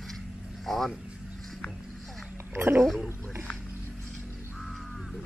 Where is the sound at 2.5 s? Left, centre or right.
Right.